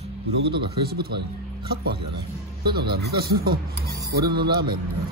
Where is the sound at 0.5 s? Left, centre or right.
Right.